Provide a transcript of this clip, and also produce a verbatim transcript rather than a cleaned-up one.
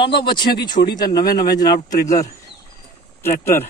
बच्चियां की छोड़ी ते नवे नवे जनाब ट्रेलर ट्रैक्टर।